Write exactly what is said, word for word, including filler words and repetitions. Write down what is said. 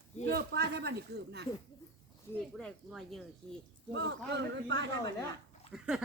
เกือบป้าใช่ป่ะนี่เกือบนะ ขี้กูได้หน่อยเยอะขี้ เออเออป้าใช่ป่ะเนี่ย